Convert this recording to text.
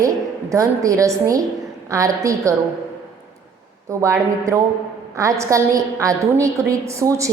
ધનતેરસની આરતી કરો. તો બાળમિત્રો, આજકાલની આધુનિક રીત શું છે?